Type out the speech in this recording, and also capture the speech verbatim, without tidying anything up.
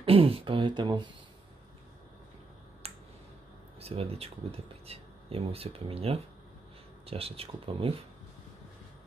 Поэтому всю водичку буде пить. Я йому все поміняв, чашечку помив.